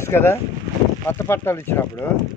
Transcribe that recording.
కదా కొత్త పట్టాలు ఇచ్చినప్పుడు.